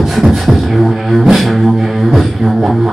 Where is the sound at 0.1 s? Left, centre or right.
Centre.